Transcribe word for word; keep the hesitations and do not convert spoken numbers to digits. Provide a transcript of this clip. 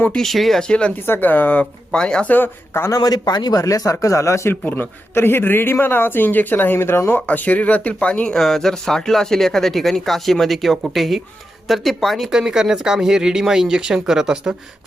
मोठी शेळी असेल आणि तिचा अं, पाणी असं कानामध्ये पाणी भरल्यासारखं झालं असेल पूर्ण, तर हे रेडिमा नावाचं इंजेक्शन आहे मित्रांनो. शरीरातील पाणी अं, जर साठलं असेल एखाद्या ठिकाणी काशीमध्ये किंवा कुठेही, तर ते पाणी कमी करण्याचं काम हे रेडिमा इंजेक्शन करत असतं.